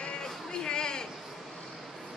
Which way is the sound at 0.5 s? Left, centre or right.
Left.